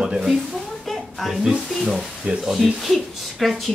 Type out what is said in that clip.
Before that, I noticed she keep scratching.